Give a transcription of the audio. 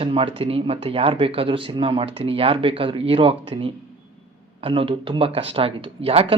ಮಾಡ್ತೀನಿ ಮತ್ತು ಯಾರು ಬೇಕಾದರೂ ಸಿನಿಮಾ ಮಾಡ್ತೀನಿ, ಯಾರು ಬೇಕಾದರೂ ಹೀರೋ ಆಗ್ತೀನಿ ಅನ್ನೋದು ತುಂಬ ಕಷ್ಟ ಆಗಿತ್ತು. ಯಾಕಂದರೆ.